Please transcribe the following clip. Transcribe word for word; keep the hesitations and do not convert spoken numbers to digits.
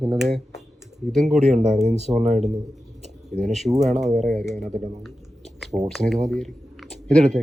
പിന്നെ ദേ ഇതും കൂടി ഉണ്ടായിരുന്നു ഇൻസോളിനാണ് ഇടുന്നത്. ഇതിന് ഷൂ വേണം, അത് വേറെ കാര്യം. അതിനകത്തിടണം. സ്പോർട്സിന് ഇത് മതിയായിരിക്കും. ഇതെടുത്തേ.